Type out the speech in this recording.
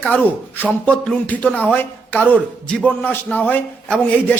কারো সম্পদ লুণ্ঠিত না হয়, কারোর জীবন নাশ না হয় এবং এই দেশ।